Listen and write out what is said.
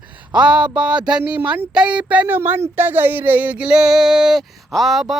ఆ బాధని మంటై పెను మంటగై రేగిలే ఆ.